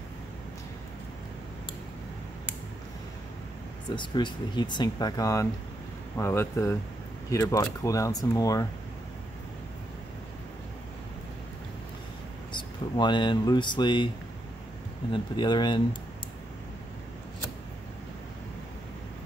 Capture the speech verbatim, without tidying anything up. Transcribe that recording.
The screws for the heatsink back on. I wanna let the heater block cool down some more. Just put one in loosely and then put the other in.